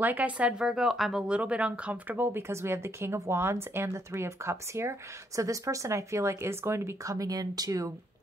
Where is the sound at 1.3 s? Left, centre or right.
Centre; by 7.9 s right.